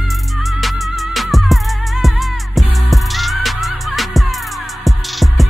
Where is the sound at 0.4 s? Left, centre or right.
Centre.